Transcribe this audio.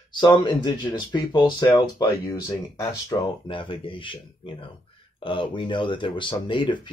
Some indigenous people sailed by using astronavigation. You know, we know that there were some native